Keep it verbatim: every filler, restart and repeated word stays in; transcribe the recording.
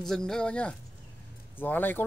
Rừng nữa nhá. Giỏ này có.